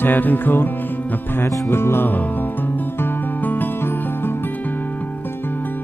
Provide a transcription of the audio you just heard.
Hat and coat are patched with love.